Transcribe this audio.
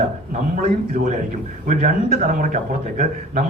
നമ്മളെയും ഇതുപോലെ ആയിരിക്കും. ഒരു 2 തലമുറയ്ക്ക് അപ്പുറത്തേക്ക്.